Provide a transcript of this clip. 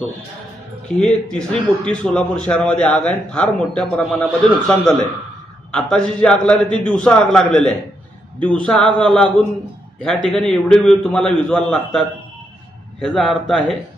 की ही तिसरी मोठी सोलापूर शहरामध्ये आग आहे, फार मोठ्या प्रमाणामध्ये नुकसान झालं आहे. आता जी जी आग लागली ती दिवसा आग लागलेली आहे. दिवसा आग लागून ह्या ठिकाणी एवढे वेळ तुम्हाला विझवायला लागतात, ह्याचा अर्थ आहे.